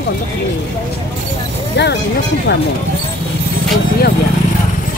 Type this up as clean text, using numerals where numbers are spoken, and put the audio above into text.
Jara sino khumpa mo. Khumpa ya.